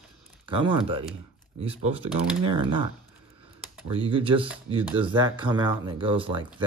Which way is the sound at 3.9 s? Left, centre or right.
Centre.